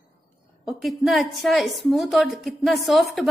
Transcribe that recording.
और कितना अच्छा स्मूथ और कितना सॉफ्ट।